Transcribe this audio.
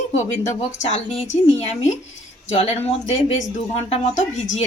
গোবিন্দভোগ চাল নিয়েছি, নিয়ে আমি জলের মধ্যে বেশ 2 ঘন্টা মতো ভিজিয়ে।